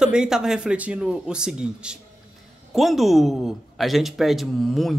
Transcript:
Também estava refletindo o seguinte: quando a gente pede muito